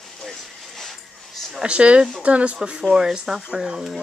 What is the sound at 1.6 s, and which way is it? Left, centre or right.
Speech, right.